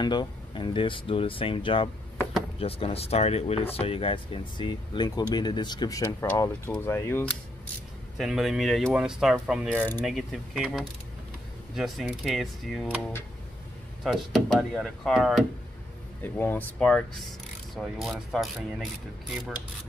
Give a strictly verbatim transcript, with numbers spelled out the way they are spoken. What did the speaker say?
And this do the same job. Just gonna start it with it so you guys can see. Link will be in the description for all the tools I use. ten millimeter. You wanna start from their negative cable, just in case you touch the body of the car, it won't sparks. So you wanna start from your negative cable.